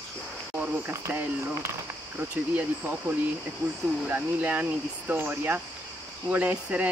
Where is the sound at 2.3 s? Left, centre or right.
Right.